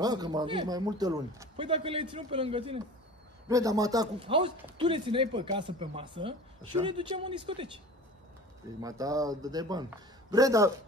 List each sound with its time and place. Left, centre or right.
0.0 s a man's voice: centre
8.8 s a man's voice: centre